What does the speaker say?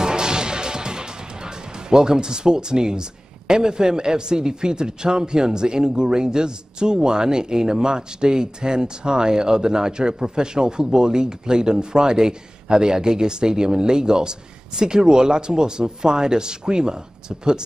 Welcome to Sports News. MFM FC defeated champions Enugu Rangers 2-1 in a match day 10 tie of the Nigeria Professional Football League played on Friday at the Agege Stadium in Lagos. Sikiru Olatunbosun fired a screamer to put